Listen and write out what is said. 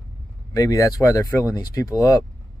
Maybe that's why they're filling these people up.